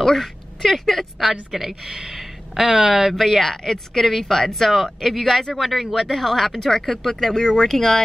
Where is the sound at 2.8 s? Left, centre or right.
Centre.